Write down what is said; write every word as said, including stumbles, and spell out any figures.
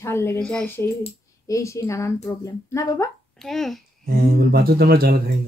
ঝাল লেগে যায়, সেই এই সেই নানান প্রবলেম, না বাবা? হ্যাঁ, বল বাথরুমে আমরা জল খাই না।